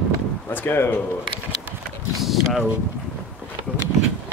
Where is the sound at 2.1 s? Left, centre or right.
Centre.